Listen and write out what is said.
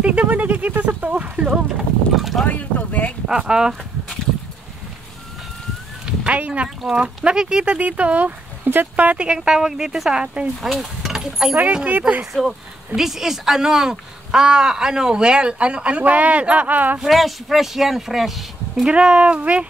Tignan mo, nakikita sa loob. Oh, yung tubig? Oo. Ay, nako. Nakikita dito, oh. Jetpatic ang tawag dito sa atin. Ay, Nakikita. So, this is well, ano Well, tawag dito? Oo. Fresh, fresh yan, fresh. Grabe.